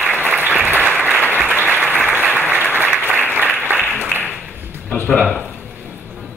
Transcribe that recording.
Καλησπέρα.